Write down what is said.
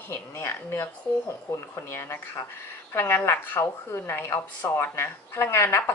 เห็นเนี่ยเนื้อคู่ของคุณคนนี้นะคะ พลังงานหลักเขาคือ Knight of Swords นะ พลังงานณปัจ